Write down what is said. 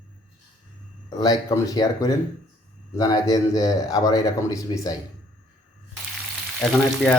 Like, comment, share করেন, জানাই দেন যে আবার এরকম রেসিপি চাই। এখন আমি পেঁয়াজ।